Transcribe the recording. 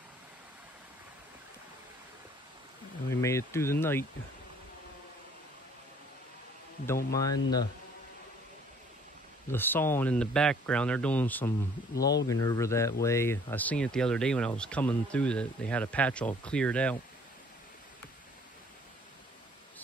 And we made it through the night. Don't mind the sawing in the background. They're doing some logging over that way. I seen it the other day when I was coming through that they had a patch all cleared out.